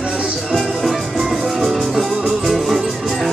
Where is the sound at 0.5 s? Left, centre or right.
Centre.